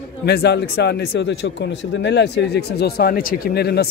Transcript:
Mezarlık sahnesi, o da çok konuşuldu. Neler söyleyeceksiniz? O sahne çekimleri nasıl?